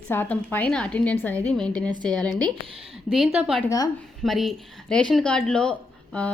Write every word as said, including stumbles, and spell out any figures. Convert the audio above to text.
శాతం పైన అటెండెన్స్ అనేది మెయింటెనెన్స్ చేయాలండి. దీంతో పాటుగా మరి రేషన్ కార్డులో.